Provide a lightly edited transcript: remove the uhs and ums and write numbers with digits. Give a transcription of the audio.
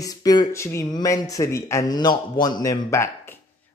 Spiritually, mentally, and not want them back.